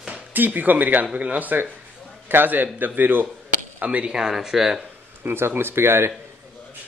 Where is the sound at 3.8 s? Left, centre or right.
Right.